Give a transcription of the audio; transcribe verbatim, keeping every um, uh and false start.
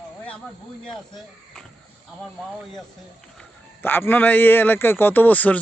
ওই আমার বোন আছে, আমার মা ওই আছে। তা আপনারা এই এলাকায় কত বছর?